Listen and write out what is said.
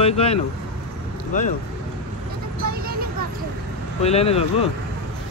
गएनौ? गयो? पहिला नै गएको।